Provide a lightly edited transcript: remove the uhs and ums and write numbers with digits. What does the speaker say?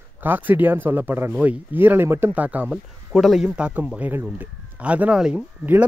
காக்சிடியான்னு சொல்லப்படுற நோய் ஈரலை மட்டும் தாக்காமல் குடலையும் தாக்கும் வகைகள் உண்டு. அதனாலையும் இளம்